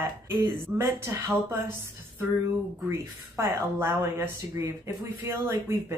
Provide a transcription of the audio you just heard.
Is meant to help us through grief by allowing us to grieve. If we feel like we've been